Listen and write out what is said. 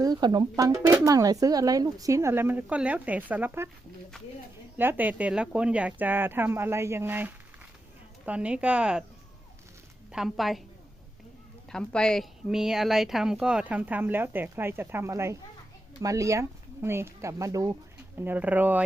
ซื้อขนมปังปิ๊บมั่งอะไรซื้ออะไรลูกชิ้นอะไรมันก็แล้วแต่สารพัด แล้วแต่แต่ละคนอยากจะทำอะไรยังไง ตอนนี้ก็ ทำไป ทำไปมีอะไรทำก็ทำทำแล้วแต่ใครจะทำอะไร มาเลี้ยงนี่กลับมาดูอันนี้รอย